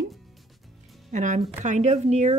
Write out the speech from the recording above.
And I'm kind of near